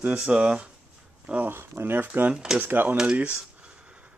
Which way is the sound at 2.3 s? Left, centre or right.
Centre.